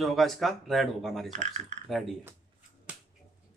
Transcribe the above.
जो होगा इसका रेड होगा हमारे हिसाब से, रेड ही है।